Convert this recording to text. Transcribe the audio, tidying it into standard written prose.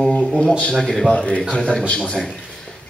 をもしなければ、枯れたりもしません。